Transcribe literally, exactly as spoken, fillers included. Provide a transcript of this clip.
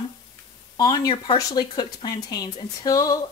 On your partially cooked plantains until